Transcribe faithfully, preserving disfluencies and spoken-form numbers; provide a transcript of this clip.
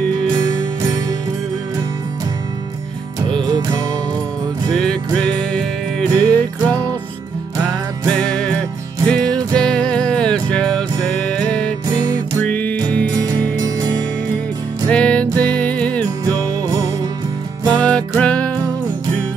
The consecrated cross I bear till death shall set me free, and then go home my crown to